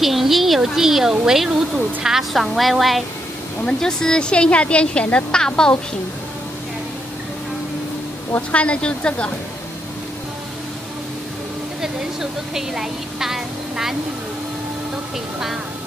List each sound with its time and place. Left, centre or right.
0.0 s a sound: centre
1.2 s a woman's voice: centre
3.6 s a woman's voice: centre
8.4 s speech: left
11.8 s a woman's voice: centre